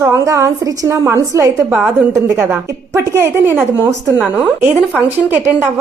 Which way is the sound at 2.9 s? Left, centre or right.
Right.